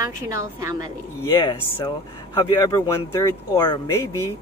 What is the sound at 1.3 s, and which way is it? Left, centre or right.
Speech, centre.